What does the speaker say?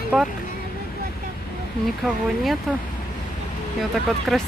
Парк. Никого нету. И вот так вот красиво.